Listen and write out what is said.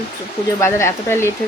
পুজোর বাজার এতটা লেট হয়ে।